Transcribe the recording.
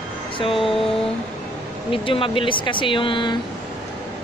So, medyo mabilis kasi yung